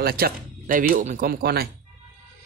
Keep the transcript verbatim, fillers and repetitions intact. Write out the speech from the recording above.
Là chập. Đây ví dụ mình có một con này.